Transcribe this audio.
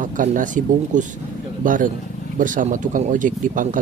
Makan nasi bungkus bareng bersama tukang ojek di pangkalan.